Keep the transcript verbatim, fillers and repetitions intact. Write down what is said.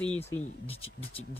Si, si, dicik, dicik.